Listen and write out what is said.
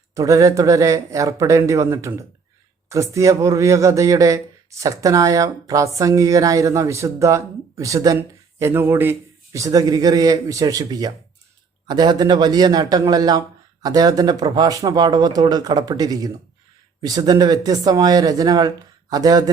തുടരെ തുടരെ ഏർപ്പെടേണ്ടി വന്നിട്ടുണ്ട്. ക്രിസ്തീയ പൂർവികതയുടെ ശക്തനായ പ്രാസംഗികനായിരുന്ന വിശുദ്ധൻ എന്നുകൂടി വിശുദ്ധ ഗ്രിഗറിയെ വിശേഷിപ്പിക്കാം. അദ്ദേഹത്തിന്റെ വലിയ നേട്ടങ്ങളെല്ലാം അദ്ദേഹത്തിന്റെ പ്രഭാഷണ പാടവത്തോട് കടപ്പെട്ടിരിക്കുന്നു. വിശുദ്ധന്റെ വ്യത്യസ്തമായ രചനകൾ അദ്ദേഹത്തിന്റെ.